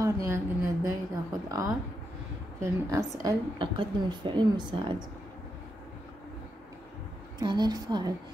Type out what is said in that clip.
يعني قلنا they تاخذ are، فمن أسأل أقدم الفعل المساعد على الفاعل.